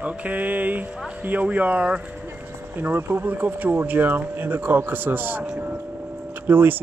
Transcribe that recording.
Okay, here we are in the Republic of Georgia in the Caucasus, Tbilisi.